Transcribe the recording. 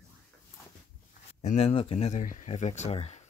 And then look, another FXR.